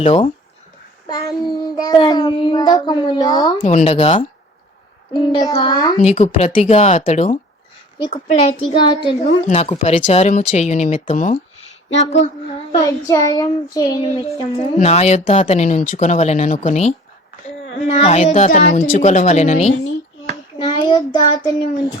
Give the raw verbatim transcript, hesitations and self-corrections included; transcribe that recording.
లో బంధకములో ఉండగా ఉండగా నీకు ప్రతిగా అతడు నీకు ప్రతిగా అతడు నాకు పరిచారము చేయు నిమిత్తము నాకు పరిచయం చేయు నిమిత్తము నా యొద్ద అతనిని ఉంచుకొనవలెననుకుని నా యొద్ద అతన్ని ఉంచుకొనవలెనని నా యొద్ద అతన్ని ఉంచు.